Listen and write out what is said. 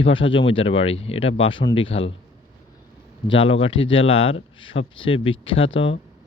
পাশা জমিদার বাড়ি, এটা বাসন্ডি খাল, ঝালকাঠি জেলার সবচেয়ে বিখ্যাত।